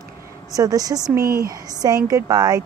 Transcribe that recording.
So this is me saying goodbye.